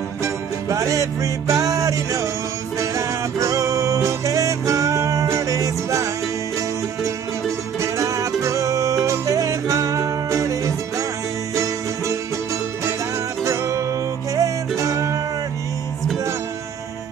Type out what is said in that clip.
But everybody knows that a broken heart is blind. That a broken heart is blind. That a broken heart is blind.